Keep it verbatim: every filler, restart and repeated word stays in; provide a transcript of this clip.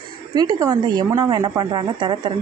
வீட்டுக்கு வந்த யமுனாவை என்ன பண்ணுறாங்க, தர தரன்னு.